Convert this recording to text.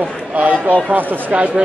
You go across the sky bridge.